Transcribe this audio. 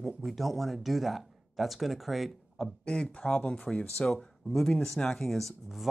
We don't want to do that. That's going to create a big problem for you. So removing the snacking is